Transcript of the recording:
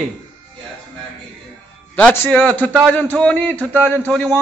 Yeah, that's Mac 8. That's 2020, 2021.